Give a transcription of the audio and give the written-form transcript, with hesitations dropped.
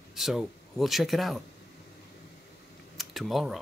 So we'll check it out tomorrow.